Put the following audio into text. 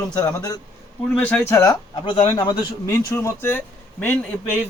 ছাড়া, আমাদের পূর্ণিমা শাড়ি ছাড়া আপনারা জানেন আমাদের মেইন শোরুম হচ্ছে মেইন পেজ।